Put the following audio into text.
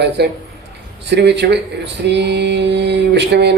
श्री विष्णवे.